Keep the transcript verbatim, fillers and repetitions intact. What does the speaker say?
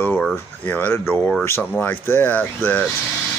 or, you know, at a door or something like that, that.